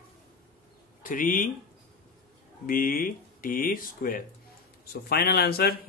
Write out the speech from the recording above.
3bt square. So final answer.